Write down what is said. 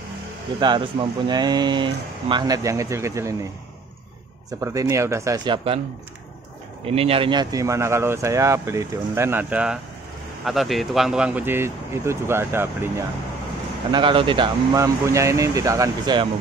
Kita harus mempunyai magnet yang kecil-kecil ini. Seperti ini ya, udah saya siapkan. Ini nyarinya di mana? Kalau saya beli di online ada, atau di tukang-tukang kunci itu juga ada belinya. Karena kalau tidak mempunyai ini tidak akan bisa ya.